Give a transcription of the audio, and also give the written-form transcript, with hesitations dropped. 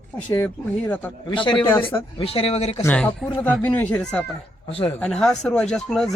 असे हे राहतात, पट्टे विषारी वगैरे असतात. विषारी वगैरे कसं? नाही. हा पूर्णतः बिनविषारी साप आहे. असं आहे. आणि हा सर्वात जास्त.